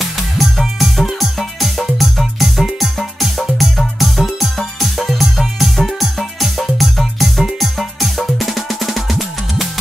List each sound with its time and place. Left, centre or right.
0.0 s music: centre